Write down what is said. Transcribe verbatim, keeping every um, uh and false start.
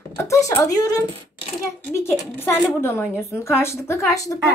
Taşı alıyorum. Gel, bir ke- sen de buradan oynuyorsun. Karşılıklı karşılıklı.